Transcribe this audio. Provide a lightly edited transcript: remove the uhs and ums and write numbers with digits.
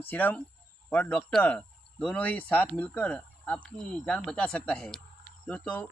Serum और doctor दोनों ही साथ मिलकर आपकी जान बचा सकता है। दोस्तों।